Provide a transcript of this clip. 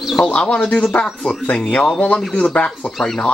Oh, I want to do the backflip thing, y'all. It won't let me do the backflip right now.